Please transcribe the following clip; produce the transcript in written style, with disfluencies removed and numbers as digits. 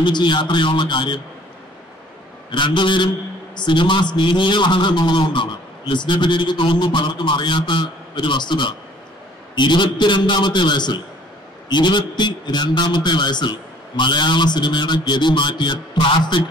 ഒരുമിച്ച് യാത്ര ചെയ്യാനുള്ള കാര്യം രണ്ടുപേരും സിനിമാ സ്നേഹികളാണ് എന്നുള്ളത് കൊണ്ടാണ്. ലിസ്റ്റിനെ പറ്റി എനിക്ക് തോന്നുന്നു പലർക്കും അറിയാത്ത ഒരു വസ്തുത, 22-ാമത്തെ വയസ്സിൽ മലയാള സിനിമയുടെ ഗതി മാറ്റിയ ട്രാഫിക്.